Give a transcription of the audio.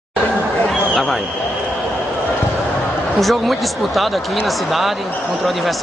Lá vai. Um jogo muito disputado aqui na cidade, contra o adversário.